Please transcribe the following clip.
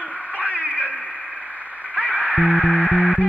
Beugen.